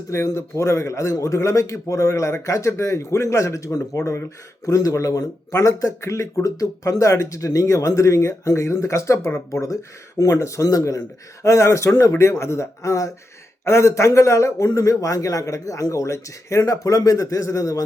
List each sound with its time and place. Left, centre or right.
0.1 s a man's voice: left